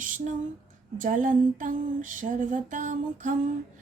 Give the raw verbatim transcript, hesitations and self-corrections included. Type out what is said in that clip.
বিষ্ণুং জ্বলন্তং সর্বতোমুখম।